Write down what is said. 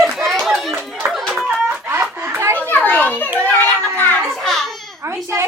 আমি।